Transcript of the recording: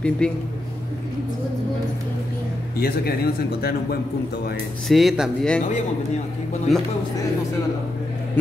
Pim, pim. Y eso que venimos a encontrar un buen punto, vaya. Sí, también. No habíamos venido aquí. Bueno, no. Yo fue ustedes, no sé, ¿verdad?